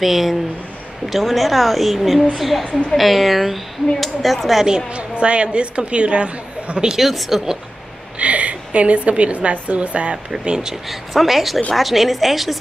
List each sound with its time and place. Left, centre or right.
0.0 s speech: centre
4.9 s a woman's voice: right
7.0 s speech: centre
8.2 s a woman's voice: right
10.4 s speech: right
10.7 s speech: centre